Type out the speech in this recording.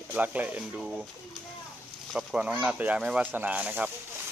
รักและเอ็นดู ครอบครัวน้องนาตยาแม่วาสนานะครับ